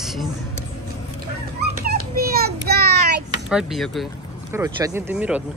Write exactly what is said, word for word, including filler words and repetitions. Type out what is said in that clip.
Семь. Бегать. Побегай. Короче, одни Демиру, одну.